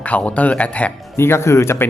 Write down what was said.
Counter Attack นี่ก็คือจะเป็น